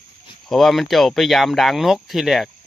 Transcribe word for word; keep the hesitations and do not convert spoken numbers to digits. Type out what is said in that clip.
เพราะว่ามันเจ้าไปยามด่างนกที่แรก